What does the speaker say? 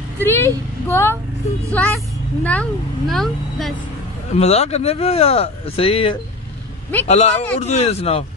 3 گو 6 9 9 10۔ مذاق کرنے پے ہو یا صحیح ہے؟ اللہ، اردو ہی سناؤ۔